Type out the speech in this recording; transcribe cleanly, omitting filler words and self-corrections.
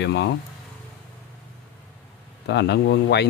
វាមកតើអាហ្នឹងវាយ។